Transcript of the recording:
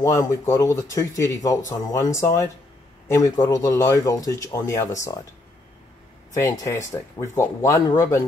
One, we've got all the 230 volts on one side, and we've got all the low voltage on the other side. Fantastic. We've got one ribbon.